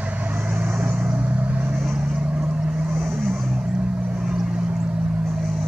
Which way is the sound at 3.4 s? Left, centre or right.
Right.